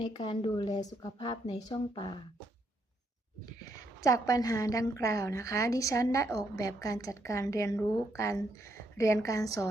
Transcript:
ในการดูแลสุขภาพในช่องปาก จากปัญหาดังกล่าวนะคะ ดิฉันได้ออกแบบการจัดการเรียนรู้การเรียนการสอน